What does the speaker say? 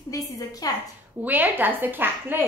This is a cat. Where does the cat live?